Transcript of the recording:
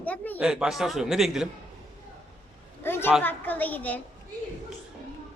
Değil mi? Evet, baştan soruyorum. Nereye gidelim? Önce bakkala gidelim.